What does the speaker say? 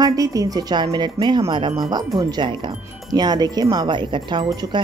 Hardly 3 से 4 minute में हमारा मावा भुन जाएगा। यहाँ देखिए मावा इकट्ठा हो चुका।